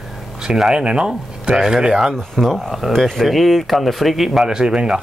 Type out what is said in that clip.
Sin la N, ¿no? La N de and, ¿no? TG. The Geek and the Freaky. Vale, sí, venga.